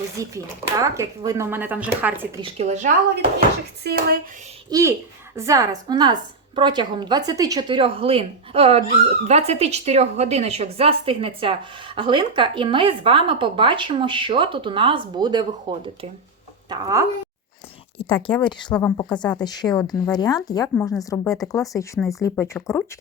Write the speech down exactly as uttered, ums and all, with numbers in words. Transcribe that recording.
Зіпі. Так, як видно, у мене там вже харці трішки лежало від інших цілей. І зараз у нас протягом двадцяти чотирьох глин, е, двадцяти чотирьох годиночок застигнеться глинка, і ми з вами побачимо, що тут у нас буде виходити. Так. І так, я вирішила вам показати ще один варіант, як можна зробити класичний зліпочок ручки.